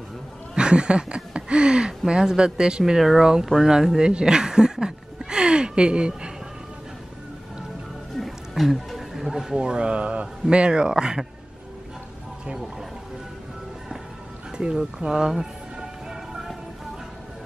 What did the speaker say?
My husband teach me the wrong pronunciation. He Looking for a mirror. Tablecloth. Tablecloth.